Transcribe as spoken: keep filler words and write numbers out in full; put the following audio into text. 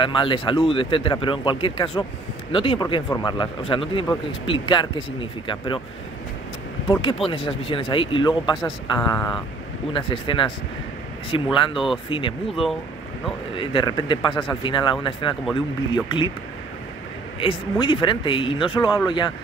Mal de salud, etcétera, pero en cualquier caso no tiene por qué informarlas, o sea, no tiene por qué explicar qué significa, pero ¿por qué pones esas visiones ahí y luego pasas a unas escenas simulando cine mudo, ¿no? De repente pasas al final a una escena como de un videoclip? Es muy diferente y no solo hablo ya.